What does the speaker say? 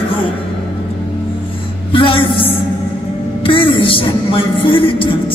Go. Lives perish at my very touch.